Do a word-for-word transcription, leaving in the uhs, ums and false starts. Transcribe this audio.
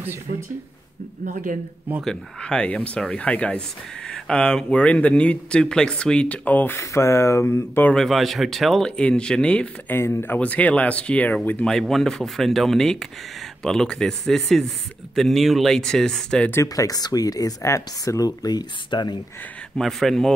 Forty? Morgan. Morgan. Hi, I'm sorry. Hi, guys. Um, we're in the new duplex suite of um, Beau Rivage Hotel in Geneva, and I was here last year with my wonderful friend Dominique. But look at this. This is the new latest uh, duplex suite. Is absolutely stunning. My friend Morgan.